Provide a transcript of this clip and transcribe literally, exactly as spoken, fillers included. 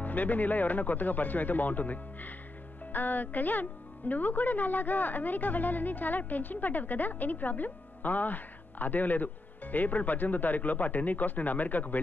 Maybe నీలా ఎవరైనా కొత్తగా పరిచయం అయితే బాగుంటుంది. ఆ, కళ్యాణ్, నువ్వు కూడా నాలాగా అమెరికా వెళ్ళాలని చాలా టెన్షన్ పడ్డావు కదా, ఎనీ ప్రాబ్లం? ఆ, అదేం లేదు. ఏప్రిల్ పద్దెనిమిదో తారీఖు లోపు ఆ టెన్నీ కాస్ట్ నేను అమెరికాకు వెళ్ళి.